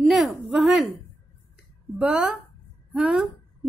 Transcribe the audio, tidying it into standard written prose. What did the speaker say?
न, वहन। ब ह।